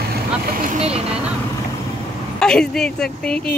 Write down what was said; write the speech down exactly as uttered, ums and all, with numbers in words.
आप तो कुछ नहीं लेना है ना। गाइस देख सकते हैं कि।